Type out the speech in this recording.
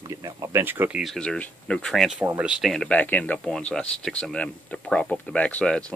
I'm getting out my bench cookies because there's no transformer to stand the back end up on, so I stick some of them to prop up the back side. So